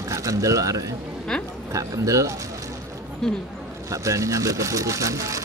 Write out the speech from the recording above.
Gak kendel arek. Hah? Gak kendel. Gak berani ngambil keputusan.